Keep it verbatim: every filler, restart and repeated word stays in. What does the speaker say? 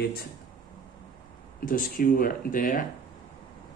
The skewer there.